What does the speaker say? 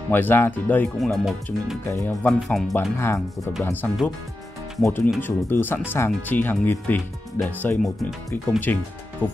Ngoài ra thì đây cũng là một trong những cái văn phòng bán hàng của tập đoàn Sun Group, một trong những chủ đầu tư sẵn sàng chi hàng nghìn tỷ để xây một những cái công trình phục.